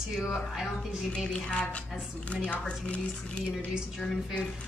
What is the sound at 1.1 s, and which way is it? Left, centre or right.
Speech, left.